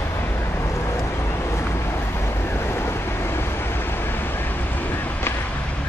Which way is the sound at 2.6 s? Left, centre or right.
Left.